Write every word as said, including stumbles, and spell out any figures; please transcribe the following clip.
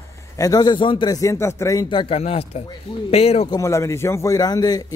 Entonces son trescientas treinta canastas. Pero como la bendición fue grande.